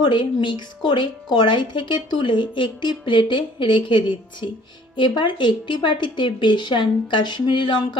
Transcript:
ধরে মিক্স করে কড়াই থেকে তুলে একটি প্লেটে রেখে দিচ্ছি। এবার একটি বাটিতে বেসন, কাশ্মীরি লঙ্কা।